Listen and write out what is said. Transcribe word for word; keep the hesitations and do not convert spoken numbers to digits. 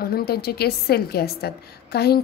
म्हणून त्यांचे case silkie असतात. काही.